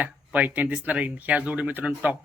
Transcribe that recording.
पैठण दिसणार आहे. ह्या जोडी मित्रांनो टॉप.